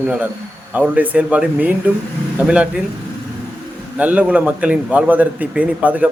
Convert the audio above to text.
நாடார் அவருடைய செயல்பாடு மீண்டும் தமிழ்நாட்டில் நல்ல குல மக்களின் வாழ்வாதாரத்தை பேணி பாதுகாப்பு.